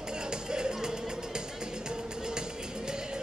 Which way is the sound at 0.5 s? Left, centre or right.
Centre.